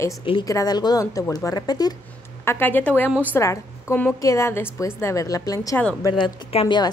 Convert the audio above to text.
Es licra de algodón, te vuelvo a repetir. Acá ya te voy a mostrar cómo queda después de haberla planchado, ¿verdad que cambia bastante?